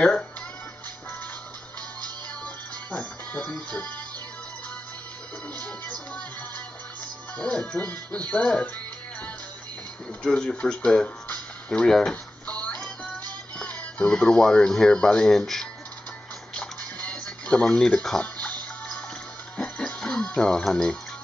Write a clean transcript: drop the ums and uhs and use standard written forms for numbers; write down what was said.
Here. Hi, happy Easter. Yeah, Josie's first bath. Josie, your first bath. Here we are. Got a little bit of water in here, about an inch. I'm gonna need a cup. Oh, honey.